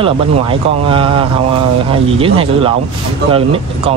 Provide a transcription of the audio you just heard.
Là bên ngoài con hay gì dưới hai cự lộn. Rồi còn.